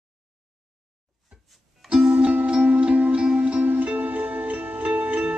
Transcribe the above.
(no speech)